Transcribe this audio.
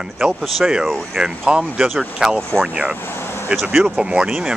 El Paseo in Palm Desert, California. It's a beautiful morning and